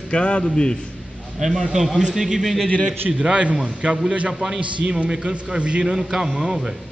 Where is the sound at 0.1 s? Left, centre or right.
Left.